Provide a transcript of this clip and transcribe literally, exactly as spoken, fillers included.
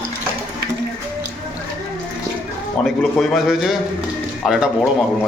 অনেকগুলো কই মাছ হয়েছে আর একটা বড় মাগুর মাছ।